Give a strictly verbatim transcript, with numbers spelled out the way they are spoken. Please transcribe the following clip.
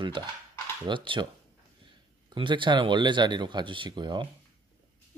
둘 다. 그렇죠. 금색 차는 원래 자리로 가주시고요.